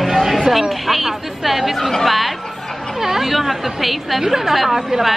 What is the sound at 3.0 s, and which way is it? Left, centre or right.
A woman's voice, centre.